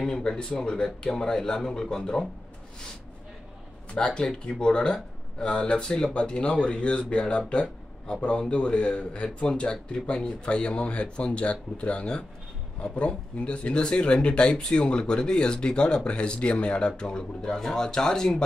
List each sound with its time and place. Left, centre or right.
0.0 s speech: centre
3.9 s speech: centre